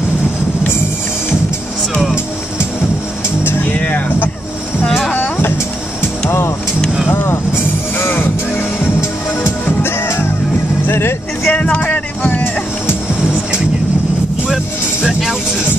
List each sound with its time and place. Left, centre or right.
3.4 s music: left
7.2 s music: left
10.9 s vehicle: left
11.4 s music: left
14.5 s music: centre